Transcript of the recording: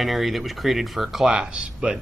Binary that was created for a class, but